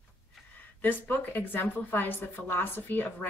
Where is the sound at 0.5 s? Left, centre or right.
Left.